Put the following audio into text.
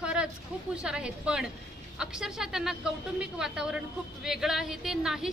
खरंच खूप हुशार आहेत, पण अक्षरशः त्यांना कौटुंबिक वातावरण खूप वेगळं आहे, ते नाही.